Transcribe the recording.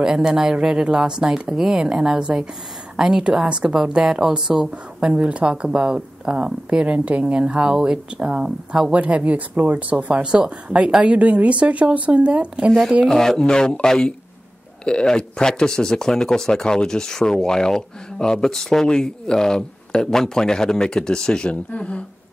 And then I read it last night again, and I was like, I need to ask about that also when we'll talk about parenting and what have you explored so far. So are you doing research also in that area? No, I practiced as a clinical psychologist for a while, but slowly, at one point I had to make a decision.